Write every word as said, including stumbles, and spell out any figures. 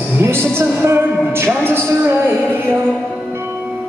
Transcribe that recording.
Music to heard, my transistor radio.